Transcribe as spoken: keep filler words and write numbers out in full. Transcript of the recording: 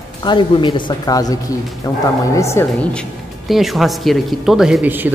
A área gourmet dessa casa aqui é um tamanho excelente. Tem a churrasqueira aqui toda revestida.